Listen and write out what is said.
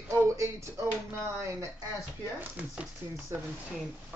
0809 SPX and 1617.